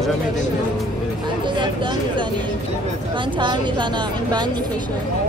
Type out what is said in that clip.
می‌دیم. دفتر می‌زنیم، من تر می‌زنم، این بند می‌کشه.